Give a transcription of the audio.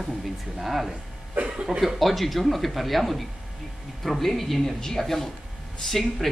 Convenzionale. Proprio oggigiorno che parliamo di problemi di energia, abbiamo sempre